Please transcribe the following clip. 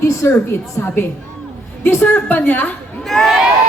Deserve it, sabi. Deserve ba niya? Hindi!